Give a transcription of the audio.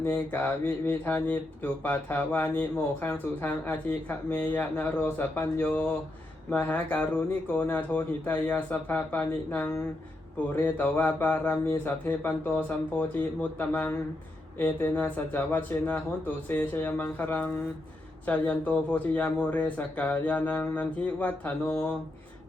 Anekāvividhāni cupaddavāni mokkhaṃ sukhaṃ adhigameyya naro sapañño. Mahākāruṇiko nātho hitāya sabbapāṇinaṃ pūretvā pāramī sabbe patto sambodhimuttamaṃ. Etena saccavajjena hotu te jayamaṅgalaṃ. Jayanto bodhiyā mūle sakyānaṃ nandivaḍḍhano,